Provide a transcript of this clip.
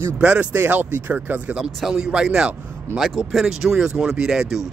You better stay healthy, Kirk Cousins, because I'm telling you right now, Michael Penix Jr. is going to be that dude.